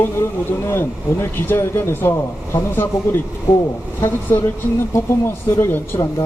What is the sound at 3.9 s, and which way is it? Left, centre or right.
A man's voice, left.